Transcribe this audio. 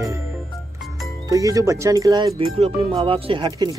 तो ये जो बच्चा निकला है बिल्कुल अपने माँ बाप से हट के निकला।